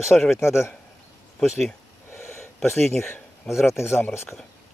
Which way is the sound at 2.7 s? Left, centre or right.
Centre.